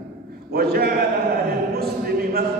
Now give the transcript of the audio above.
وجعلها للمسلم.